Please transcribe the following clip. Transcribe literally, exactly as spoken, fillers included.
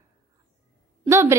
Dobrei.